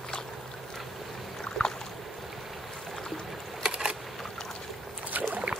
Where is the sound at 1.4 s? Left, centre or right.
Centre.